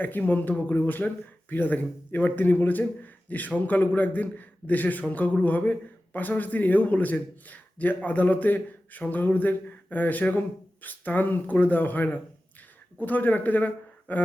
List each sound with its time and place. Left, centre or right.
0.0 s a man's voice: left